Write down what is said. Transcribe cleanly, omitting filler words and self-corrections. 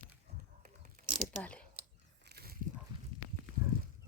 यताले।